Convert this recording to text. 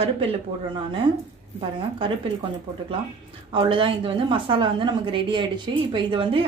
கருப்பெள்ளு போடுறேன் நான். பாருங்கள், கருப்பெல் கொஞ்சம் போட்டுக்கலாம். அவ்வளோதான். இது வந்து மசாலா வந்து நமக்கு ரெடி ஆகிடுச்சு. இப்போ இது வந்து